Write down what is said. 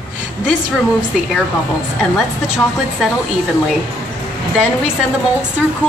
This removes the air bubbles and lets the chocolate settle evenly. Then we send the molds through cool.